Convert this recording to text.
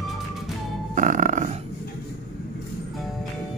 Nah.